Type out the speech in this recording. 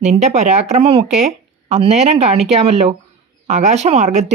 നിന്റെ പരാക്രമമൊക്കെ അന്നേരം കാണിക്കാമല്ലോ. ആകാശമാർഗത്തിൽ.